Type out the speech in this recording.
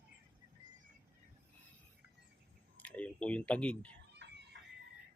Ayun po yung Taguig.